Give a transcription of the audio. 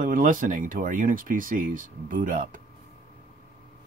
Listening to our Unix PCs boot up.